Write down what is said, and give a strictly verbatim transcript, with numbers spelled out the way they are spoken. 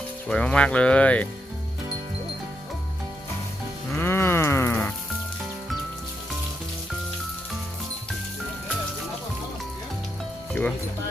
สวยมาก ๆ เลย อืม อยู่